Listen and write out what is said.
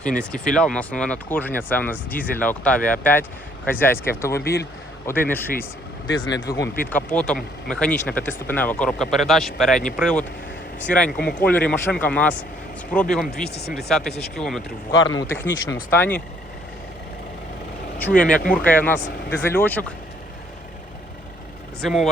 Вінницький філіал, у нас нове надходження, це у нас дизельна Octavia 5, хазяйський автомобіль, 1,6 дизельний двигун під капотом, механічна п'ятиступенева коробка передач, передній привод. В сіренькому кольорі машинка у нас з пробігом 270 тисяч кілометрів в гарному технічному стані. Чуємо, як муркає у нас дизельочок. Зимова.